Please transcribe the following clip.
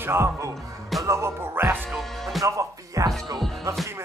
Chavo, a lovable rascal, another fiasco. I'm scheming.